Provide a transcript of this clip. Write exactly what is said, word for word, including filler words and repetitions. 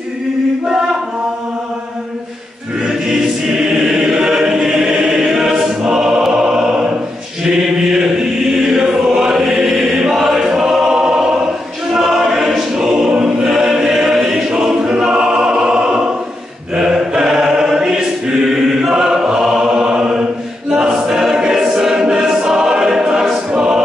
Überall, für die Seele jedes Mal, stehen wir hier vor dem Altar, schlagen Stunden ehrlich und klar. Der Herr ist überall, lass vergessen des Alltags Qual.